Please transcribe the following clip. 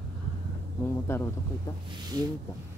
桃太郎どこ行った？家に行った。